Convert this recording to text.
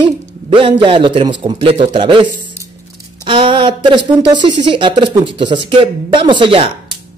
Vean, ya lo tenemos completo otra vez. A 3 puntos, sí, a 3 puntitos. Así que vamos allá.